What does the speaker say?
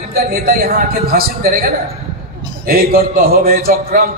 का नेता यहाँ आके भाषण करेगा ना, এই করতে হবে, চক্রান্ত।